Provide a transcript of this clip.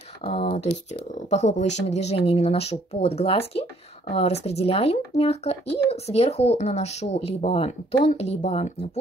То есть похлопывающими движениями наношу под глазки, распределяю мягко и сверху наношу либо тон, либо